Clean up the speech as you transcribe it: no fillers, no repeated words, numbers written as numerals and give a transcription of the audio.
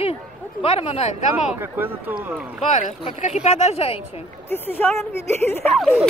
Bora, Manuel, dá a mão. Qualquer coisa eu tô... Bora, fica aqui perto da gente. Que se joga no Vinícius.